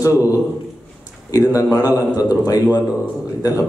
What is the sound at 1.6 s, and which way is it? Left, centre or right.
Speech, left.